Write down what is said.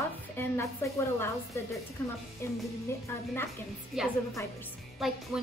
And that's like what allows the dirt to come up in the napkins because of the fibers. Like when